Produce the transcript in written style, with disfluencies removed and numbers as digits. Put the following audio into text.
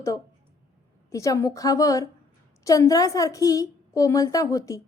होतं. तिच्या मुखावर चंद्रासारखी कोमलता होती.